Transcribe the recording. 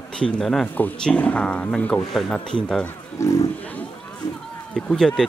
Thì nữa nè, cổ chi hà nâng cầu tới là thì nữa. Thì cú giờ.